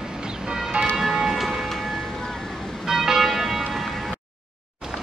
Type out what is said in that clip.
(no speech)